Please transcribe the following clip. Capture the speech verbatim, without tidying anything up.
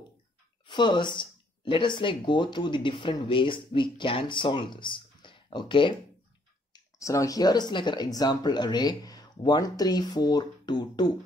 First, let us like go through the different ways we can solve this. Okay, so now here is like an example array one three four two two.